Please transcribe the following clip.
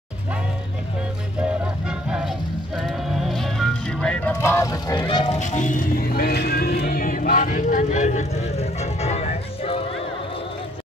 Accentuate the positive, eliminate the negative.